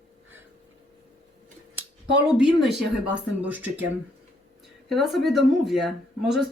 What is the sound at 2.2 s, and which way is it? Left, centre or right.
Speech, centre.